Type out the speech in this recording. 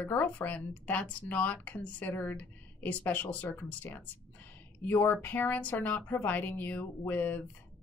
Girlfriend, that's not considered a special circumstance. Your parents are not providing you with